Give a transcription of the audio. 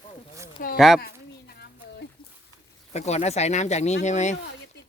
ครับ ไม่มีน้ำเลย แต่ก่อนอาศัยน้ำจากนี้ใช่ไหม อย่าติด